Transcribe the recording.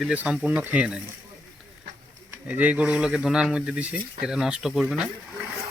দিলে সম্পূর্ণ খেয়ে নেয়। এই যে এই গরুগুলোকে দোনার মধ্যে দিছি, এরা নষ্ট করবে না।